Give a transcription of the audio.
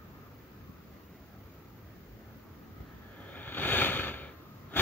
(no speech)